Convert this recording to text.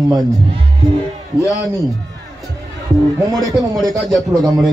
Mumanyi yani? Mumuleke, mumuleke, ajja tulaga, muleke.